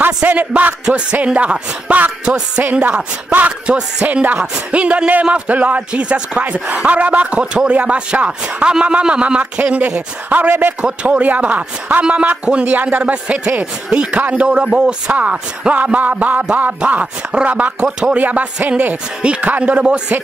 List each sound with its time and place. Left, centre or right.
0.2 s a man's voice: right
2.2 s a man's voice: centre
2.6 s a man's voice: right
10.8 s a man's voice: right
15.7 s a man's voice: right
17.0 s speech: centre
17.5 s a man's voice: right